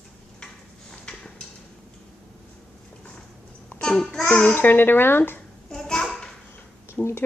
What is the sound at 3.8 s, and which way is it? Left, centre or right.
Speech, centre.